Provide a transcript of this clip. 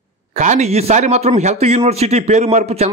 కానీ ఈసారి మాత్రం హెల్త్ యూనివర్సిటీ పేరు మార్పు.